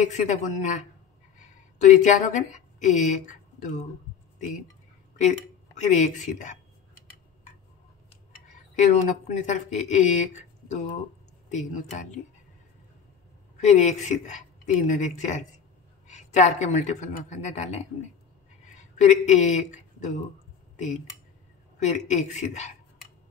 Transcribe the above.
एक सीधा बुनना है। तो ये 4 हो गए ना, 1 2 3, फिर एक सीधा, फिर उन अपनी तरफ के 1 2 3 उतार लिए, फिर एक सीधा, 3 और 1 4, 4 के मल्टीपल में फंदे डाले हमने, फिर 1 2 3, फिर एक सीधा।